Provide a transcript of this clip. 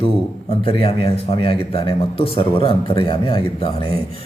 ಅಂತರ್ಯಾಮಿಯ ಸ್ವಾಮಿಯಾಗಿದ್ದಾನೆ ಮತ್ತು ಸರ್ವರ ಅಂತರ್ಯಾಮಿ ಆಗಿದ್ದಾನೆ.